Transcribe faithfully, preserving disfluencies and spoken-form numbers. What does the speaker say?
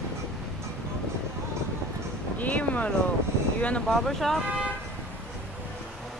Dímelo. You in the barbershop?